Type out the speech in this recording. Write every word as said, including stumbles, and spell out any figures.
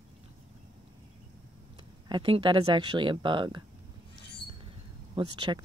I think that is actually a bug. Let's check.